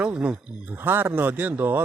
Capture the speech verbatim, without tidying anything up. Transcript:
Ну, гарно один до